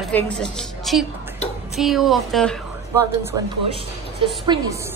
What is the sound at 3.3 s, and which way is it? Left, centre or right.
Speech, centre.